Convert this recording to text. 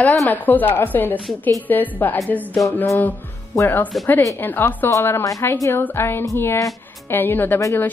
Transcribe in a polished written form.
A lot of my clothes are also in the suitcases, but I just don't know where else to put it. And also a lot of my high heels are in here, and you know, the regular